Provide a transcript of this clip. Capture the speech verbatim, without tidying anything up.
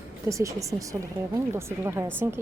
тисяча сімсот гривень, досить легесенький.